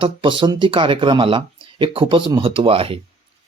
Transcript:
पसंती कार्यक्रमाला एक खूपच महत्त्व आहे.